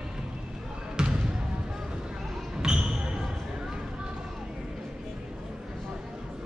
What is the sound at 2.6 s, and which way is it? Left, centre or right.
Basketball bounce, right.